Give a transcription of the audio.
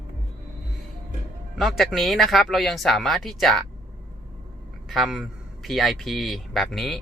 นอกจากนี้นะครับเรายังสามารถที่จะ ทำ PIP แบบนี้